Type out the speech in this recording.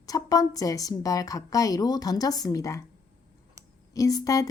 첫 번째 신발 가까이로 던졌습니다. Instead.